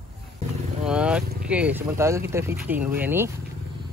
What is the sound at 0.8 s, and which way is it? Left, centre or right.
Vehicle, centre.